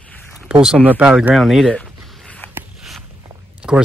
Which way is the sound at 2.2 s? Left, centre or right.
Left.